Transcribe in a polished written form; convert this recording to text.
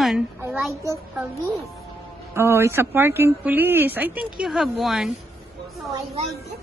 I like this police. Oh, it's a parking police. I think you have one. No, I like this.